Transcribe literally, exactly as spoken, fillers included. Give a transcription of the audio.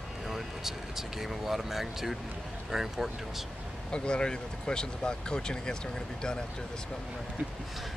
You know, it's a, it's a game of a lot of magnitude and very important to us. How glad are you that the questions about coaching against him are gonna be done after this one right here?